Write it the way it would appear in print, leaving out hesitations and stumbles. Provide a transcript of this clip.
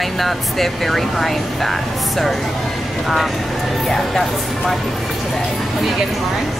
Nuts, they're very high in fat. So yeah, that's my pick for today. What are you getting, Lauren?